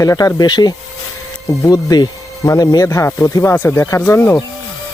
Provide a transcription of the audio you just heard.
ছেলেটার বেশি বুদ্ধি মানে মেধা প্রতিভা আছে দেখার জন্য।